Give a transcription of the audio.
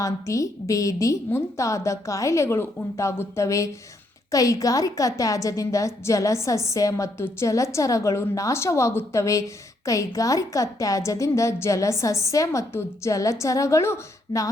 ವಾಂತಿ, ಭೇದಿ ಮುಂತಾದ ಕಾಯಿಲೆಗಳು ಉಂಟಾಗುತ್ತವೆ. ಕೈಗಾರಿಕಾ ತ್ಯಾಜ್ಯದಿಂದ ಜಲಸಸ್ಯ ಮತ್ತು ಜಲಚರಗಳು ನಾಶವಾಗುತ್ತವೆ. ಕೈಗಾರಿಕಾ ತ್ಯಾಜ್ಯದಿಂದ ಜಲಸಸ್ಯ ಮತ್ತು ಜಲಚರಗಳು.